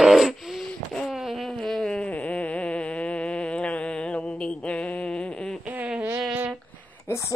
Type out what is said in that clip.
This.